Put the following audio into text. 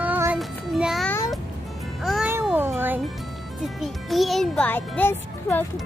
Now I want to be eaten by this crocodile.